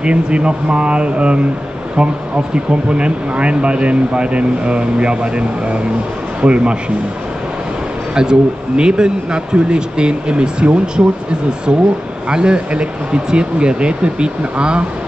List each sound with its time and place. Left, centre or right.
0.0 s speech: right
8.1 s speech: centre
12.3 s speech: right